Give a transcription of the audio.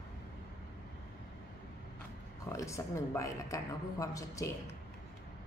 ขออีกสักหนึ่งใบละกันเนาะเพื่อความชัดเจน